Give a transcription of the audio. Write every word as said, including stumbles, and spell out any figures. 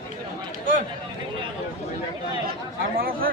আর মাল আছে।